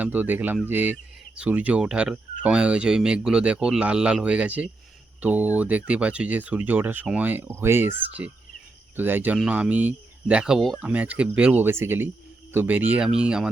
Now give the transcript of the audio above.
তো দেখলাম যে সূর্য ওঠার সময় হয়েছে। ওই মেঘগুলো দেখো লাল লাল হয়ে গেছে। তো দেখতেই পাচ্ছ যে সূর্য ওঠার সময় হয়ে এসছে। তো তাই জন্য আমি দেখাবো, আমি আজকে বেরোবো বেসিক্যালি। তো বেরিয়ে আমি আমার।